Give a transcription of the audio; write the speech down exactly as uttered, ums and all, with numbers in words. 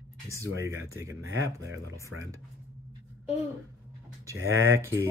This is why you gotta take a nap there, little friend. Mm. Jackie.